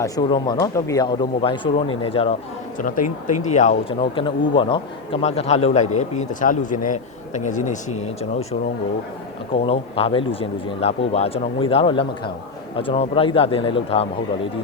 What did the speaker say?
Showroom ပေါ့နော်။ Top Gear Automobile showroom အနေနဲ့ကြတော့ကျွန်တော်သိန်း100ကိုကျွန်တော်ကနဦးပေါ့နော်ကမကထလှုပ်လိုက်တယ်ပြီးရင်တခြားလူချင်းနဲ့သူငယ်ချင်းတွေရှိရင်ကျွန်တော်တို့ showroom ကိုအကုန်လုံးဘာပဲလှူချင်လှူချင်လာပို့ပါ။ကျွန်တော်ငွေသားတော့လက်မခံဘူး။ကျွန်တော်ပရဟိတအသင်းလည်းလုပ်ထားမှာမဟုတ်တော့လေဒီ။